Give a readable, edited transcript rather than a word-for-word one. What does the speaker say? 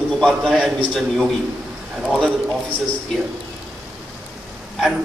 Mukhopadhyay and Mr. Niyogi and all other officers here. And